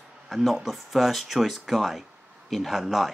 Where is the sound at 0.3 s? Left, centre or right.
Centre.